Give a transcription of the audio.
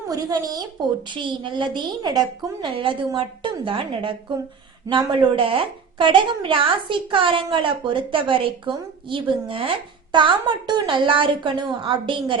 முருகனே போற்றி. நல்லதே நடக்கும், நல்லது மட்டும்தான் நடக்கும். நம்மளோட கடகம் ராசிக்காரங்களை பொறுத்த வரைக்கும் இவங்க தான் மட்டும் நல்லா இருக்கணும் அப்படிங்கிற.